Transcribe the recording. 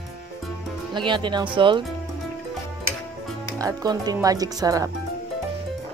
Lagyan natin ng salt at konting magic sarap.